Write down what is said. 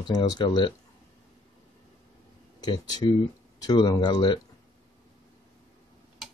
Something else got lit. Okay, two of them got lit.